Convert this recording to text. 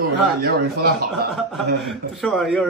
也有人说他好的，是吧？也有。